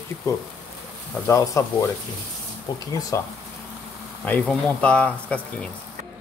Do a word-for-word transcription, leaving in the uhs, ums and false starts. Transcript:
De coco, para dar o sabor aqui, um pouquinho só. Aí vamos montar as casquinhas.